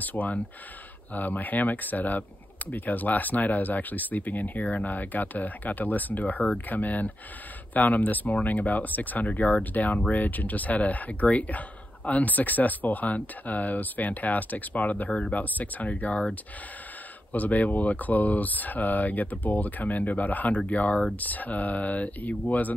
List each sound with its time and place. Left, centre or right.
0.0 s speech: left
17.3 s speech: left